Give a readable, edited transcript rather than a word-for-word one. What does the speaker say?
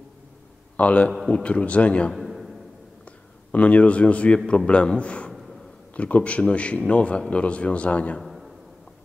ale utrudzenia. Ono nie rozwiązuje problemów, tylko przynosi nowe do rozwiązania.